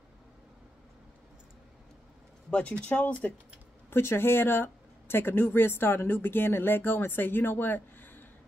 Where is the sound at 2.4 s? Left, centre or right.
Left.